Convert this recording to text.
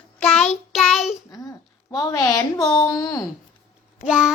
ไก่ไก่ วอแหวนวง ยา